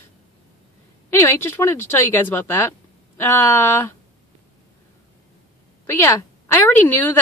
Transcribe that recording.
Anyway, just wanted to tell you guys about that. But yeah, I already knew that.